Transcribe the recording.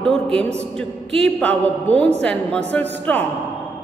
Outdoor games to keep our bones and muscles strong.